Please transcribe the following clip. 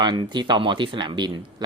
อนที่ตมที่สนามบิน